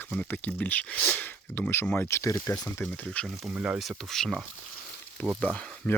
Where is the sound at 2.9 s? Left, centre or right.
Left.